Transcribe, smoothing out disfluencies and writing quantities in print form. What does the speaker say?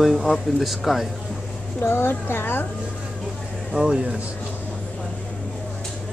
Going up in the sky. No, down. Oh yes.